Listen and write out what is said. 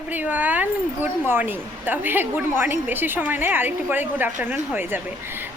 Everyone, good morning. তবে good morning বেশি সময় নেই, আর একটু পরে গুড আফটারনুন হয়ে যাবে।